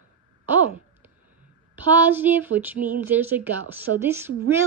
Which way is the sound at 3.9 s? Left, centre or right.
Right.